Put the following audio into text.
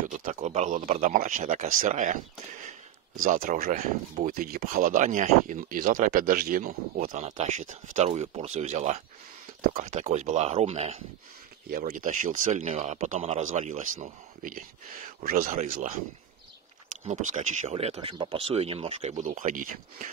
Тут такое погода, правда, мрачная, такая сырая. Завтра уже будет идти похолодание. И завтра опять дожди. Ну, вот она тащит. Вторую порцию взяла. То как-то кость была огромная. Я вроде тащил цельную, а потом она развалилась. Ну, видите, уже сгрызла. Ну, пускай чича гуляет. В общем, попасую немножко и буду уходить.